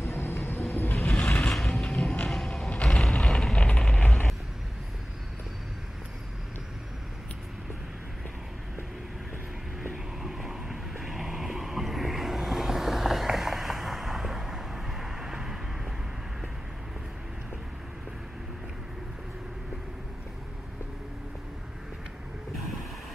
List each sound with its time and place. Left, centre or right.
0.0 s vehicle: left
0.6 s vehicle: left
1.0 s vehicle: left
1.5 s music: centre
1.8 s a sound: centre
2.7 s creak: left
3.0 s vehicle: centre
10.2 s vehicle: centre
22.6 s vehicle: centre